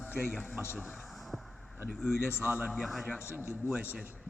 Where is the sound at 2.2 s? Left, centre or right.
Left.